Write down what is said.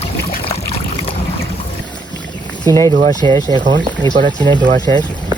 চিনাই ধোয়া শেষ, এখন এই কটা চিনাই ধোয়া শেষ।